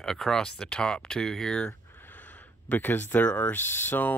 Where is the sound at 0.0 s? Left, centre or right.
Centre.